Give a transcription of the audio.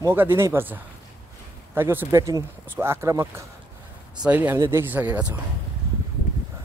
मौका दिनैपर्छ ताकि उसको ब्याटिङ, उसको आक्रामक शैली हामीले देखिसकेका छौँ।